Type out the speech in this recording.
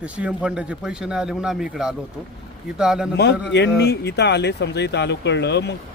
ते सीएम फंडाचे पैसे नाही आले म्हणून आम्ही इकडे आलो होतो. इथं आल्यानंतर मग यांनी इथं आले, समजा इथं आलो कळलं मग.